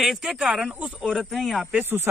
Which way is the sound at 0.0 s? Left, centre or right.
Centre.